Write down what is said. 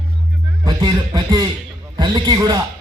ప్రతి తల్లికి కూడా.